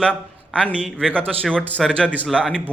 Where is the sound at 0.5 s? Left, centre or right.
Left.